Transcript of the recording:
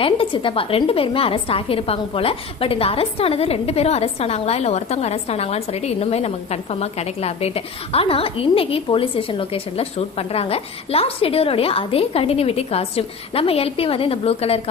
And சித்தப்பா ரெண்டு பேருமே அரெஸ்ட் ஆகியிருப்பாங்க போல. பட் இந்த அரெஸ்ட் ஆனது ரெண்டு பேரும் அரெஸ்ட் ஆனாங்களா இல்ல ஒருத்தவங்க அரெஸ்ட் ஆனாங்களான்னு சொல்லிட்டு இன்னுமே நமக்கு கன்ஃபார்மா கிடைக்கல அப்டேட். ஆனா இன்னைக்கு போலீஸ் ஸ்டேஷன் லொகேஷன்ல ஷூட் பண்றாங்க. லாஸ்ட் ஷெடியூலோடைய அதே கண்டினியூட்டி காஸ்டியூம். நம்ம எல்பி வந்து இந்த ப்ளூ கலர்.